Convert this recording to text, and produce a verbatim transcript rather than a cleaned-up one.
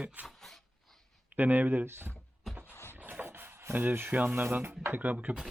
Deneyebiliriz. Önce şu yanlardan tekrar bu köpük.